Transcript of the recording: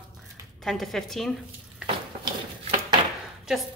10 to 15. Just